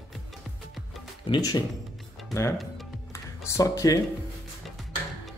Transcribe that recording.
Bonitinho, né? Só que